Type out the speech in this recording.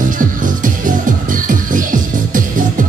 (no speech)